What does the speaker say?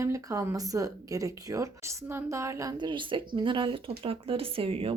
Nemli kalması gerekiyor. Açısından değerlendirirsek mineralli toprakları seviyor.